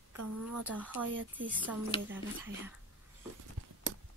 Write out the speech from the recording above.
咁我就開一支芯俾大家睇下。